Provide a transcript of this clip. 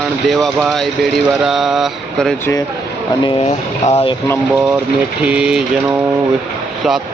દેવાભાઈ બેડીવાળા કરે છે. અને આ એક નંબર મેથી, જેનું 7.